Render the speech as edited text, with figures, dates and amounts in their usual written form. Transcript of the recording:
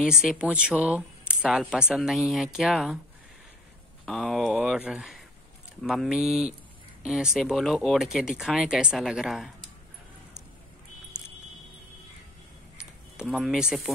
से पूछो साल पसंद नहीं है क्या, और मम्मी से बोलो ओढ़ के दिखाएं कैसा लग रहा है। तो मम्मी से।